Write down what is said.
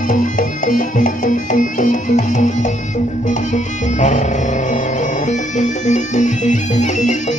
(no speech)